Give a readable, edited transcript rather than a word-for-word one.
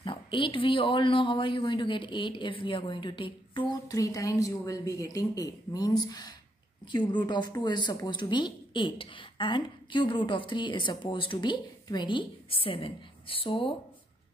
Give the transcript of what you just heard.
Now 8, we all know how are you going to get 8. If we are going to take 2 3 times, you will be getting 8. Means cube root of 2 is supposed to be 8 and cube root of 3 is supposed to be 27. So